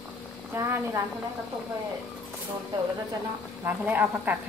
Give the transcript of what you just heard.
จ้า นี่หลานพ่อแลก็ต้มไว้โดนเติบแล้วนะจ๊ะเนาะ หลานพ่อแลเอาผักกาด